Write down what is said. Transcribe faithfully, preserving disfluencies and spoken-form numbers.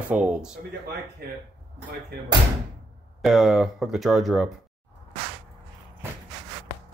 Folds. Let me get my cam, my camera. Uh, hook the charger up.